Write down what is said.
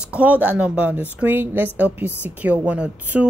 Call that number on the screen. Let's help you secure one or two.